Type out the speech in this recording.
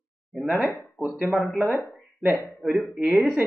എന്താണ് ക്വസ്റ്റ്യൻ പറഞ്ഞിട്ടുള്ളത് അല്ലെ? ഒരു 7